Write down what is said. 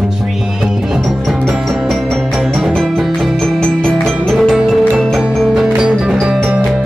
Tree.